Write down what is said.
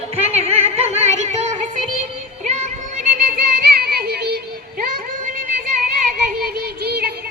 खान हाक मारितो हसरी, रोखून नजर गहिरी, रोखून नजर गहिरी. जी.